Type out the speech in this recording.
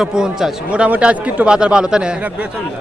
50। মোটামুটি আজকে একটু বাজার ভালো, তাই না?